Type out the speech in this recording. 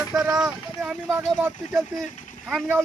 तर आणि आम्ही मागे बातमी केली खानगाव.